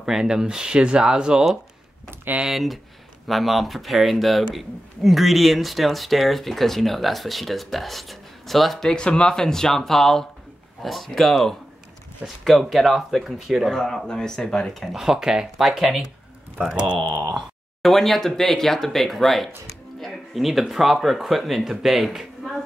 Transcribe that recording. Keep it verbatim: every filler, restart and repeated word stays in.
Random shizazzle and my mom preparing the ingredients downstairs because you know that's what she does best. So let's bake some muffins, Jean Paul. Let's go. Let's go get off the computer. Hold on, let me say bye to Kenny. Okay, bye Kenny. Bye. Aww. So when you have to bake, you have to bake right. You need the proper equipment to bake.